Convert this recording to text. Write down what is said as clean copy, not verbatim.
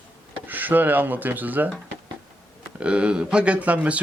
Şöyle anlatayım size. Paketlenmesi.